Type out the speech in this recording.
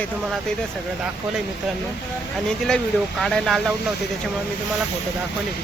तुम्हाला आता इथं सगळं दाखवलंय मित्रांनो आणि तिला व्हिडिओ काढायला अलाउड नव्हते, त्याच्यामुळे मी तुम्हाला फोटो दाखवले.